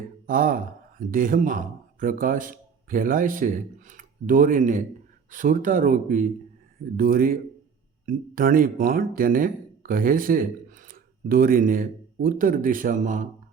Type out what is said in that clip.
આ દેહમાં પ્રકાશ ફેલાય છે. દોરીને સુરતારૂપી દોરી ધણી પણ તેને કહે છે. દોરીને ઉત્તર દિશામાં.